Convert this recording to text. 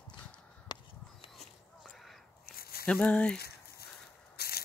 Goodbye.